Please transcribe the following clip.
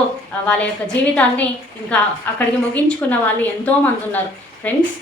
వాళ్ళ యొక్క జీవితాల్ని ఇంకా అక్కడికి ముగించుకున్న వాళ్ళు ఎంతోమంది ఉన్నారు ఫ్రెండ్స్.